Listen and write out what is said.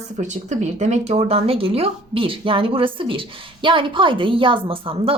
0 çıktı 1. Demek ki oradan ne geliyor? 1. Yani burası 1. Yani paydayı yazmasam da